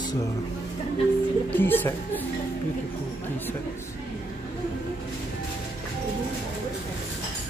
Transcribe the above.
Tea sets, beautiful tea sets.